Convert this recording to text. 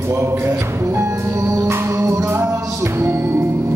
Qualquer cor azul.